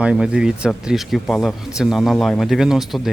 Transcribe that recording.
Лайми, дивіться, трішки впала ціна на лайми 99.